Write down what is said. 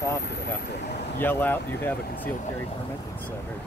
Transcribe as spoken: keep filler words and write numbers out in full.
Off? Do they have to yell out, do you have a concealed carry permit? It's uh, very